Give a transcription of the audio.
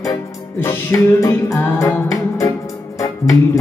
Surely I will need.